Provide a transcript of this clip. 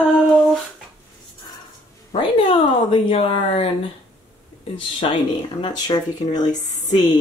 So right now the yarn is shiny. I'm not sure if you can really see.